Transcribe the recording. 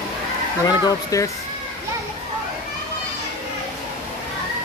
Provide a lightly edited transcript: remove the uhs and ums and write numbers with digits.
You wanna go upstairs? Yeah, let's go.